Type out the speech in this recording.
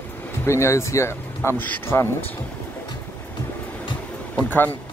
Ich bin ja jetzt hier am Strand und kann